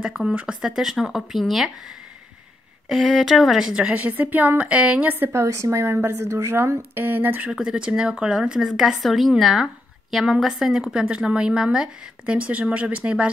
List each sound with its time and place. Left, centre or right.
0.2 s speech: centre
0.6 s speech: centre
2.9 s speech: centre
5.3 s a woman's voice: right
5.9 s speech: right
6.2 s speech: right
7.6 s speech: centre